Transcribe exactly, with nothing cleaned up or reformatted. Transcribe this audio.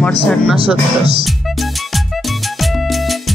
Almorzar nosotros.